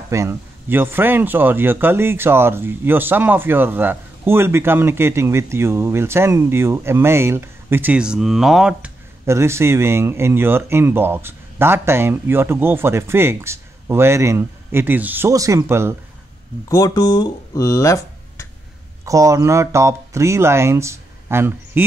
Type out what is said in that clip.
Happen. Your friends or your colleagues or your some of your who will be communicating with you will send you a mail which is not receiving in your inbox. That time you have to go for a fix, wherein it is so simple. Go to left corner top three lines and here.